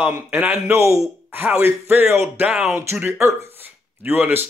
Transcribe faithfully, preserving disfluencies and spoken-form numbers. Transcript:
Um, and I know how it fell down to the earth. You understand?